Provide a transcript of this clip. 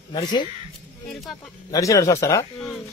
నడిచి నడిచి నడిచి వస్తారా?